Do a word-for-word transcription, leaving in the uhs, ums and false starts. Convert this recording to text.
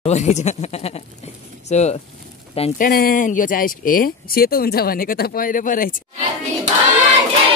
रहेछ। सो टन यो चाहिँ आइस ए सेतो हुन्छ भनेको त पहेँलो पो रहेछ।